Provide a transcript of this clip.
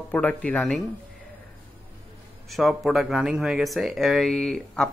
প্রোডাক্টই রানিং, সব product running হয়ে গেছে। এই।